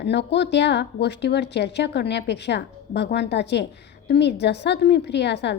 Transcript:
नको त्या गोष्टीवर चर्चा करण्यापेक्षा भगवंताचे तुम्ही जसा तुम्ही फ्री असाल.